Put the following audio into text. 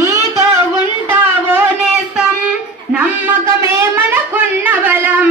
నీతో ఉంటావో నేస్తం, నమ్మకమే మనకున్న బలం.